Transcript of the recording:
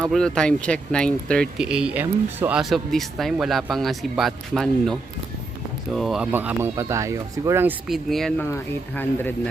Mga bro, time check, 9:30 a.m. So as of this time, wala pa nga si Batman, no? So abang-abang pa tayo. Siguro ang speed ngayon mga 800 na.